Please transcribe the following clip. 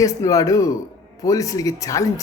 చేస్తున్నవాడు పోలీసులకి ఛాలెంజ్.